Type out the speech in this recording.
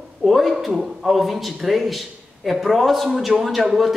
8 ao 23 é próximo de onde a Lua